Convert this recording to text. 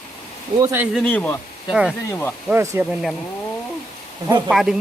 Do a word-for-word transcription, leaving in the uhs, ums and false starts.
โอ้ใส่ที่นี่บ่ใส่ที่นี่บ่ เออเสียบแน่น โอ้ ๆเอาปลาดึง